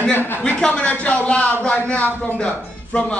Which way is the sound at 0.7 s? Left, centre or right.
Left.